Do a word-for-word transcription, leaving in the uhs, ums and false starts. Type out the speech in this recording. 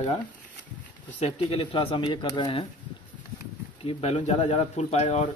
तो सेफ्टी के लिए थोड़ा सा हम ये कर रहे हैं कि बैलून ज़्यादा ज़्यादा फूल पाए और।